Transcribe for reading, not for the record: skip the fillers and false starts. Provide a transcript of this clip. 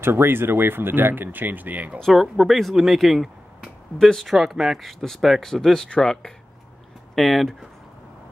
To raise it away from the deck and change the angle. So we're basically making this truck match the specs of this truck, and